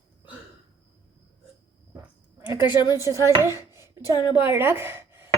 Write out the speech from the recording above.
Arkadaşlar, bunun için sadece bir tane bardak.